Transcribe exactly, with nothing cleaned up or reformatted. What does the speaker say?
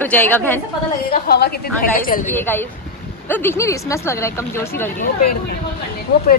हो जाएगा बहन, पता लगेगा हवा कितनी हाँ, चल रही है। गाइस तो दिख नहीं रही इसमें, लग रहा है कमजोर सी लग रही है। वो पेड़ वो पेड़।